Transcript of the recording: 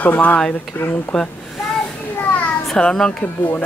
Mai, perché comunque saranno anche buone.